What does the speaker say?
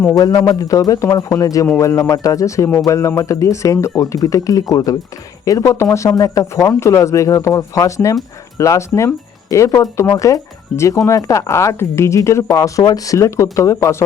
Mobile number দিতে হবে। তোমার ফোনে যে মোবাইল নাম্বারটা আছে সেই মোবাইল নাম্বারটা দিয়ে সেন্ড ওটিপিতে ক্লিক করতে হবে। এরপর তোমার সামনে একটা ফর্ম চলে আসবে। এখানে তোমার first name, last name, এরপর তোমাকে যে কোনো একটা 8 ডিজিটের পাসওয়ার্ড সিলেক্ট করতে হবে। পাসওয়ার্ড।